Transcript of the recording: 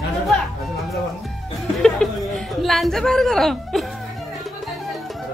ଲାଞ୍ଜ ବାହାର କର।